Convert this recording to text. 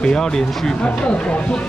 不要连续喷。